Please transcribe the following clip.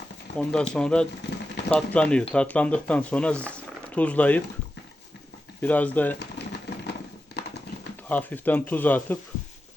Ondan sonra tatlanıyor. Tatlandıktan sonra tuzlayıp biraz da hafiften tuz atıp.